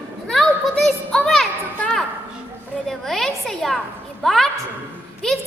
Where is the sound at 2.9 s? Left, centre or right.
Centre.